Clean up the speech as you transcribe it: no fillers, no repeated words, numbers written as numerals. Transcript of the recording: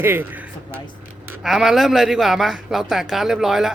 เซอร์ไพรส์ มาเริ่มเลยดีกว่ามา เราแตกการ์ดเรียบร้อยแล้ว